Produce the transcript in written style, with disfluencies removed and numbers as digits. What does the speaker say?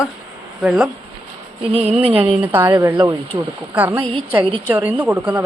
വെള്ളം ഇന്ന് ഞാൻ ഇതിന് താഴെ വെള്ളം ഒഴിച്ചു കൊടുക്കും. കാരണം ഈ ചകിരിച്ചോറ് ഇന്ന് കൊടുക്കുന്ന.